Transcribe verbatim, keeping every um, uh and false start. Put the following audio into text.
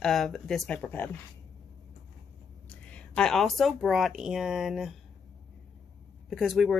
Of this paper pad. I also brought in, because we were